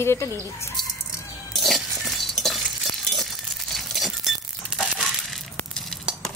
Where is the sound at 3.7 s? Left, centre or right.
Centre.